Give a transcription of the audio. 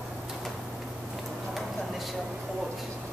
Hanukkah Porch.